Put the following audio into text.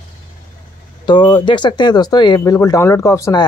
तो देख सकते हैं दोस्तों, ये बिल्कुल डाउनलोड का ऑप्शन आया।